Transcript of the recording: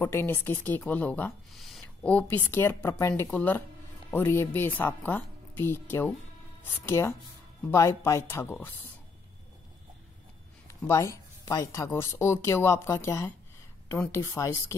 Hypotenuse किसके equal होगा, OP square perpendicular और ये बेस आपका PQ square by Pythagoras, by Pythagoras. OQ आपका क्या है 25 स्क्वायर।